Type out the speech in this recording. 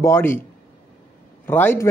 Body. Right.